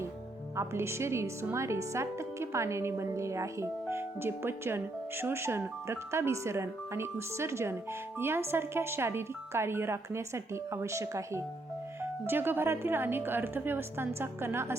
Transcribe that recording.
आपले शरीर सुमारे 60% पाण्याने बनलेले आहे, जे पचन, शोषण, रक्ताभिसरण आणि उत्सर्जन यांसारख्या शारीरिक कार्य राखण्यासाठी आवश्यक आहे. जगभरातील अनेक अर्थव्यवस्थांचा कणा.